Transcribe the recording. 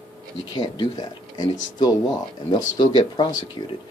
You can't do that, and it's still law, and they'll still get prosecuted.